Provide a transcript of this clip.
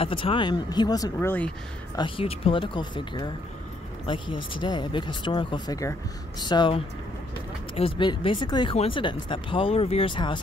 At the time, he wasn't really a huge political figure like he is today, a big historical figure. So it was basically a coincidence that Paul Revere's house